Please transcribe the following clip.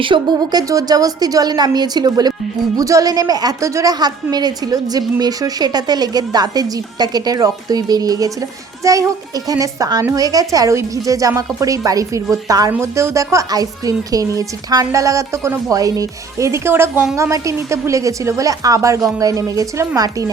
মেশো বুবুকে জোর জবস্তি জলে নামিয়েছিল বলে বুবু জলে নেমে এত জোরে হাত মেরেছিল যে মেশো সেটাতে লেগে দাঁতে জিভটা কেটে রক্তই বেরিয়ে গেছিলো। যাই হোক, এখানে স্নান হয়ে গেছে আর ওই ভিজে জামা কাপড়েই বাড়ি ফিরবো। তার মধ্যেও দেখো আইসক্রিম খেয়ে নিয়েছি, ঠান্ডা লাগার তো কোনো ভয় নেই। এদিকে ওরা গঙ্গা মাটি নিতে ভুলে গেছিলো বলে আবার গঙ্গায় নেমে গেছিলো মাটি।